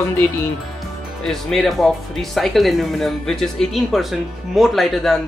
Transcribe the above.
2018 is made up of recycled aluminum, which is 18% more lighter than